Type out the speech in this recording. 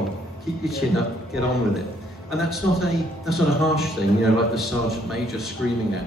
Keep your chin up, get on with it. And that's not a harsh thing, you know, like the sergeant major screaming at.